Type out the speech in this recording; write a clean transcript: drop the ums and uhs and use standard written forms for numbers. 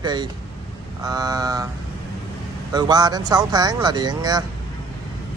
Kỳ từ 3 đến 6 tháng là điện nha.